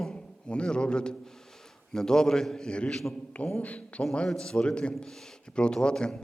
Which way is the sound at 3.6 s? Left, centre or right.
Left.